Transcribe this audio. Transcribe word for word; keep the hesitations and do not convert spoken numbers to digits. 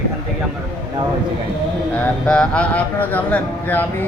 এখান থেকে আমার নেওয়া হয়েছে গাড়ি। তা আ- আপনারা জানলেন যে আমি।